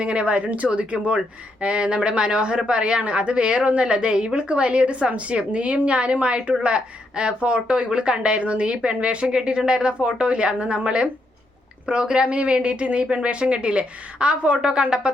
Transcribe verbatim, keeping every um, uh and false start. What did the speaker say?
ഇങ്ങനെ വരുൺ ചോദിക്കുമ്പോൾ നമ്മുടെ മനോഹർ പറയാണ്, അത് വേറൊന്നല്ല, ദേ ഇവൾക്ക് വലിയൊരു സംശയം, നീയും ഞാനുമായിട്ടുള്ള ഫോട്ടോ ഇവൾ കണ്ടായിരുന്നു, നീ പെൺവേഷം കെട്ടിയിട്ടുണ്ടായിരുന്ന ഫോട്ടോ ഇല്ലേ, അന്ന് നമ്മൾ പ്രോഗ്രാമിന് വേണ്ടിയിട്ട് നീ പെൺവേഷം കെട്ടിയില്ലേ, ആ ഫോട്ടോ കണ്ടപ്പോൾ.